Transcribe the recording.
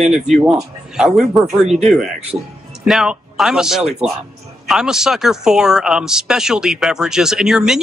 In if you want. I would prefer you do, actually. Now, I'm a belly flop. I'm a sucker for specialty beverages, and your menu.